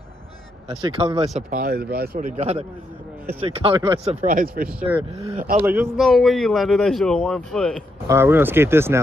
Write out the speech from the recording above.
That shit caught me by surprise, bro. I swear to God. That shit caught me by surprise for sure. I was like, there's no way you landed that shit with 1 foot. All right, we're gonna skate this now.